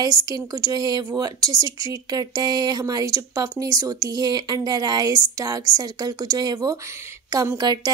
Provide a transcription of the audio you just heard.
Skin को जो है वो अच्छे से ट्रीट करता है। हमारी जो पफनेस होती है under eyes, dark circle को जो है वो कम करता है।